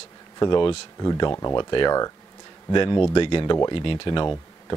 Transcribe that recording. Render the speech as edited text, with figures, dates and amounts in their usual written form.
for those who don't know what they are. Then we'll dig into what you need to know to